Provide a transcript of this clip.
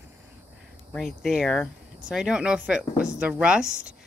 Right there. So I don't know if it was the rust.